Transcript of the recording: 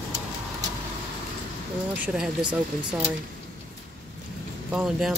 Well, I should have had this open, sorry. Falling down.